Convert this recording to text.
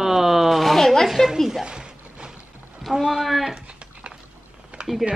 Okay, let's check these out. I want. You can.